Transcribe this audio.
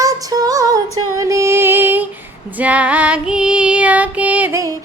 আছো চলি, জাগিয়া কেঁদে।